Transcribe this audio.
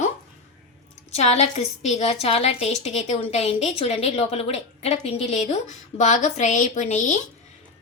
చాలా క్రిస్పీగా చాలా టేస్ట్గా అయితే ఉంటాయండి. చూడండి, లోపల కూడా ఎక్కడ పిండి లేదు, బాగా ఫ్రై అయిపోయినాయి.